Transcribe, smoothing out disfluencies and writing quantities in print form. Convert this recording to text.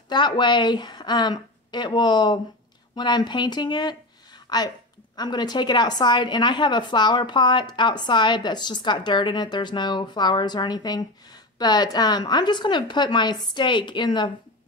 That way, it will, when I'm painting it, I'm going to take it outside, and I have a flower pot outside that's just got dirt in it. There's no flowers or anything. But I'm just going to put my stake in the